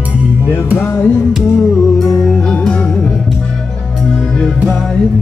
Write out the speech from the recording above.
Ine va indore, ine va.